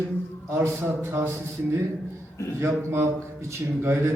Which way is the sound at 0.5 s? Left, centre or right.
Right.